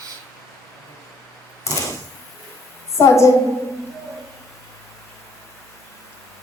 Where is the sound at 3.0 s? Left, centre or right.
Left.